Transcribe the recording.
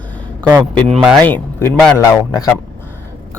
ก็เป็นไม้พื้นบ้านเรานะครับ